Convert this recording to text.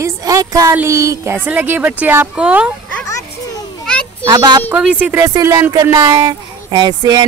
खाली। कैसे लगे बच्चे आपको? अब आपको भी इसी तरह से लर्न करना है। ऐसे।